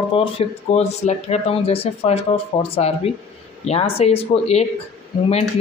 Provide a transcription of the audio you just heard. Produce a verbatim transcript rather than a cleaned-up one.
और फिफ्थ को सिलेक्ट करता हूँ, जैसे फर्स्ट और फोर्थ शार्प भी। यहाँ से इसको एक मूवमेंट।